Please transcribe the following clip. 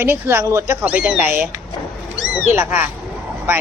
ในเครื่องรถ จักเข้าไปจั่งใด จั่งซี้ล่ะค่ะ